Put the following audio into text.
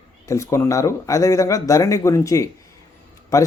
తెలుసుకోనున్నారు. అదేవిధంగా ధరణి గురించి.